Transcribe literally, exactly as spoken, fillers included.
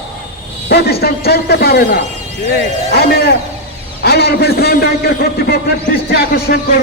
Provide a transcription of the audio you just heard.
প্রতিষ্ঠান চলতে পারে না। আমি আল আরাফাহ ইসলামী ব্যাংকের কর্তৃপক্ষের দৃষ্টি আকর্ষণ করব।